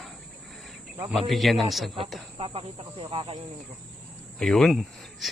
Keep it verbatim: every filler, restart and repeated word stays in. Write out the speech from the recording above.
Mabigyan ng sagot. Tapos papakita ko sa'yo, kakainin ko. Ayun.